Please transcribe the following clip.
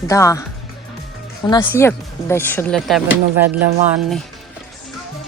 Да. У нас є дещо для тебе нове для ванни.